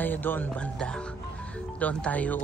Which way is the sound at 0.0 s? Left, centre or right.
Centre.